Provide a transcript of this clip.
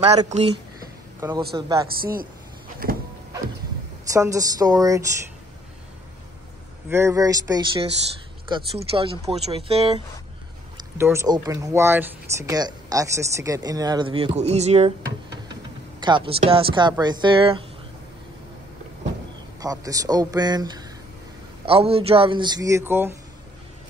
Automatically. Gonna go to the back seat. Tons of storage. Very, very spacious. Got two charging ports right there. Doors open wide to get access to get in and out of the vehicle easier. Capless gas cap right there. Pop this open. All-wheel drive in this vehicle.